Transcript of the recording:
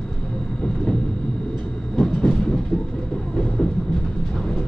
(no speech)